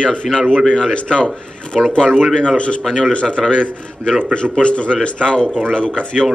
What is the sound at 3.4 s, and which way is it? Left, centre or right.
Speech, centre.